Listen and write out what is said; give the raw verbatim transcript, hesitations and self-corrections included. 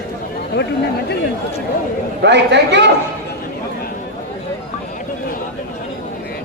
Right, thank you.